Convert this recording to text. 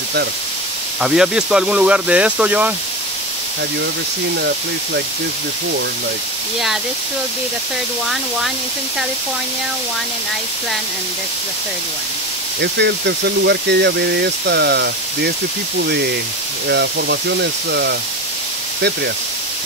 Visitar. ¿Habías visto algún lugar de esto, Joan? Have you ever seen a place like this before? Like, Yeah, this will be the third one. One is in California, one in Iceland, and this is the third one. Este es el tercer lugar que ella ve de este tipo de formaciones pétreas.